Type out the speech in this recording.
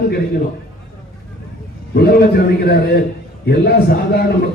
கிடைக்கணும். முதலமைச்சர் நினைக்கிறாரு, எல்லாம் சாதாரண.